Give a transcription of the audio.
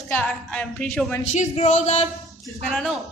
I'm pretty sure when she grows up, she's gonna know.